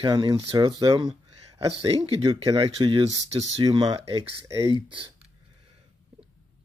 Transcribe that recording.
Can insert them. I think you can actually use the Zuma X8.